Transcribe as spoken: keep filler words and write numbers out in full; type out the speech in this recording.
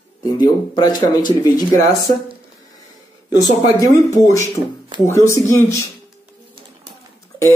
Entendeu? Praticamente ele veio de graça. Eu só paguei o imposto, porque é o seguinte.